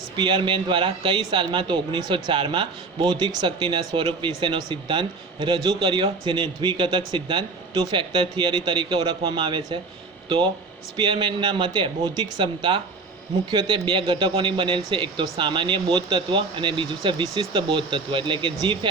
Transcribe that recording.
સ્પિયરમેન દ્વારા કઈ સાલમાં? તો 1904માં બૌદ્ધિક શક્તિના સ્વરૂપ વિશેનો સિદ્ધાંત રજૂ કર્યો, જેને દ્વિઘટક સિદ્ધાંત, two factor theory તરીકે ઓળખવામાં આવે છે. તો સ્પિયરમેનના મતે બૌદ્ધિક ક્ષમતા મુખ્યત્વે બે ઘટકોની બનેલ છે. એક તો સામાન્ય બોધ તત્વ અને બીજું છે વિશિષ્ટ બોધ તત્વ, એટલે કે જી.